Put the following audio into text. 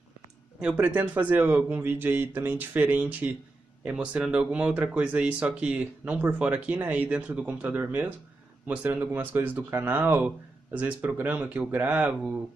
Eu pretendo fazer algum vídeo aí também diferente, mostrando alguma outra coisa aí, só que não por fora aqui, né? Aí dentro do computador mesmo, mostrando algumas coisas do canal, às vezes programa que eu gravo,